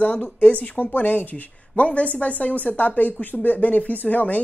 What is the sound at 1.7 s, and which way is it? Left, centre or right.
Speech, left.